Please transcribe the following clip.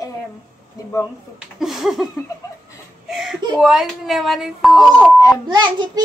The brown soup. What is the name of the soup? Oh, plenty.